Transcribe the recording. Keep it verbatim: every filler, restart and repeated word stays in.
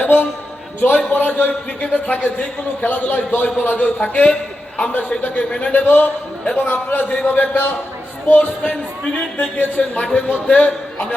এবং জয় পরাজয় ক্রিকেটে থাকে, যে কোনো খেলাধুলায় জয় পরাজয় থাকে, আমরা সেটাকে মেনে নেব। এবং আপনারা যেভাবে একটা স্পোর্টসম্যান স্পিরিট দেখিয়েছেন মাঠের মধ্যে, আমি।